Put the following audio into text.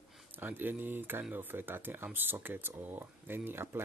and any kind of 13 amp socket or any appliance.